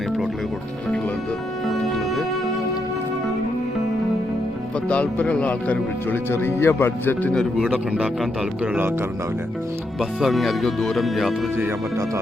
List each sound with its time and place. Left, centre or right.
1.6 s music: centre
4.9 s speech: left
6.3 s speech: left
7.5 s speech: centre
10.0 s speech: centre
11.5 s speech: right